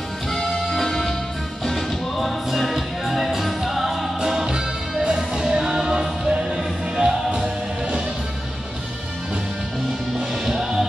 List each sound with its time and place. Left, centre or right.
0.3 s music: centre
2.1 s music: centre; by 8.0 s right